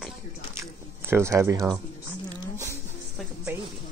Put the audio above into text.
Feels heavy, huh? Mm-hmm. It's like a baby.